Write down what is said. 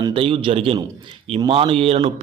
అంతయు జరిగెను. ఇమ్మానుయేలను.